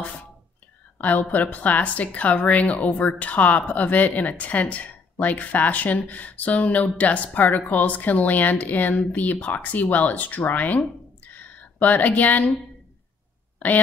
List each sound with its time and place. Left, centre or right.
0.9 s a woman's voice: left